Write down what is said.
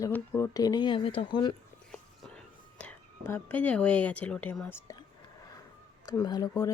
যখন পুরো টেনে যাবে তখন ভাববে যে হয়ে গেছে লোটে মাছটা। ভালো করে।